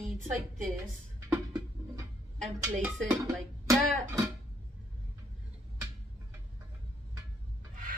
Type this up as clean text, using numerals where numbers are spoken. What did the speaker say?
Meats like this and place it like that.